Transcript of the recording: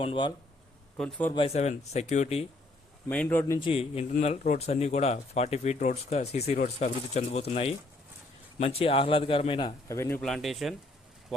Wall, 24/7 security. Main road నుంచి internal roads అన్నీ కూడా 40 ఫీట్ రోడ్స్గా, సీసీ రోడ్స్గా అభివృద్ధి చెందబోతున్నాయి. మంచి ఆహ్లాదకరమైన అవెన్యూ ప్లాంటేషన్.